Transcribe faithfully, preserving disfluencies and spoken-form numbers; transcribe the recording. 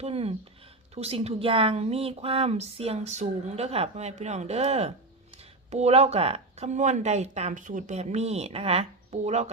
ทุน ทุกสิ่งทุกอย่างมีความเสี่ยงสูงเด้อค่ะพ่อแม่พี่น้องเด้อ ปูเราก็คำนวณได้ตามสูตรแบบนี้นะคะ ปูเราก็